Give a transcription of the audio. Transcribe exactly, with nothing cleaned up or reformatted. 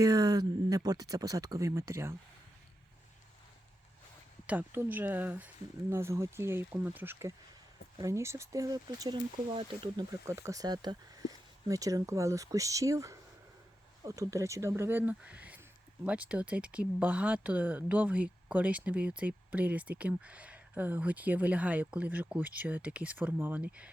Не портиться посадковий матеріал. Так, тут вже у нас готія, яку ми трошки раніше встигли прочеренкувати. Тут, наприклад, касета ми черенкували з кущів. Отут, до речі, добре видно. Бачите, оцей такий багато довгий коричневий оцей приріст, яким готія вилягає, коли вже кущ такий сформований.